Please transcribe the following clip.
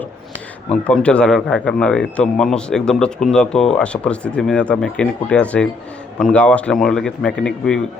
मग पंक्चर झाल्यावर काय करणार आहे? तो माणूस एकदम डचकून जातो. अशा परिस्थितीमध्ये आता मेकॅनिक कुठे असेल? पण गाव असल्यामुळे लगेच मेकॅनिक बी.